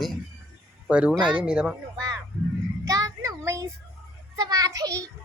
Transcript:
เปิดดูข้างในนี่มีอะไรบ้าง หนูว่า ก็หนูมี สมาธิ